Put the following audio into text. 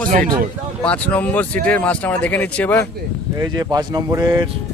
নম্বর। 5 নম্বর সিটের মাছটা আমরা দেখে নিচ্ছি এবার। এই যে 5 নম্বরের।